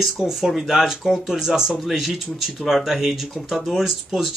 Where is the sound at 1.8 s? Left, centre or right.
Centre.